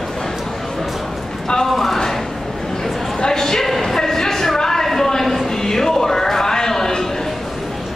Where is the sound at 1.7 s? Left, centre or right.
Centre.